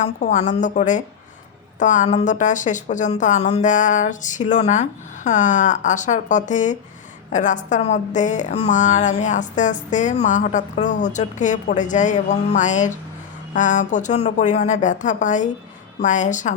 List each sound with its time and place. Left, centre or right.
0.0 s a woman's voice: left